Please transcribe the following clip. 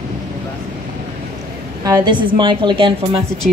This is Michael again from Massachusetts.